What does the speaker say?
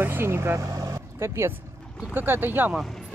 Вообще никак. Капец. Тут какая-то яма.